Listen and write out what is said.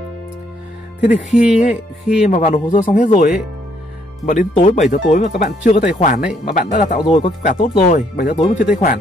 Thế thì khi mà vào nộp hồ sơ xong hết rồi ấy, mà đến tối 7 giờ tối mà các bạn chưa có tài khoản ấy, mà bạn đã đào tạo rồi, có kết quả tốt rồi, 7 giờ tối mà chưa tài khoản.